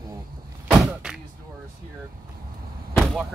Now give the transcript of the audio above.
We'll shut these doors here. Walk.